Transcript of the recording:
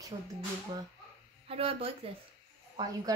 Killed the Goomba. How do I break this? Why you got?